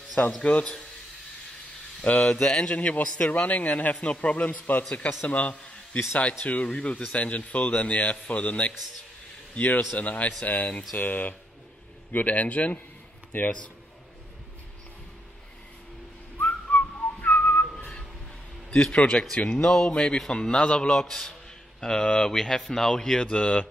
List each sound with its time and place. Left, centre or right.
0.4 s a man's voice: left
2.0 s speech: centre
2.7 s a man's voice: left
16.3 s whistling: left
18.7 s a man's voice: left